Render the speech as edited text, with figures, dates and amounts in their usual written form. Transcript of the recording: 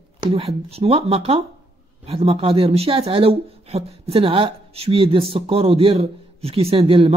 كاين واحد شنو هو واحد المقادير، ماشي عاد تعالوا حط مثلا شوية ديال السكر ودير جوج كيسان ديال الماء.